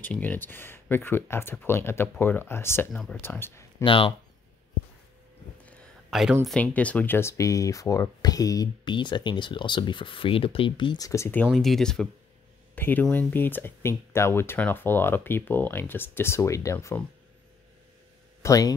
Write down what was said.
Units recruit after pulling at the portal a set number of times. Now, I don't think this would just be for paid beats. I think this would also be for free to play beats, because if they only do this for pay to win beats, I think that would turn off a lot of people and just dissuade them from playing.